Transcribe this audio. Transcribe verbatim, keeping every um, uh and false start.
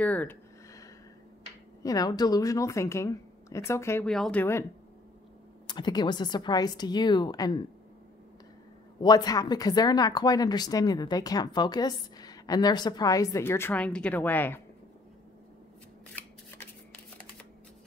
You know, delusional thinking. It's okay. We all do it. I think it was a surprise to you and what's happened, because they're not quite understanding that they can't focus, and they're surprised that you're trying to get away.